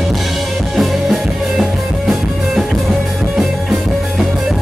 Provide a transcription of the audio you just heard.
(no speech)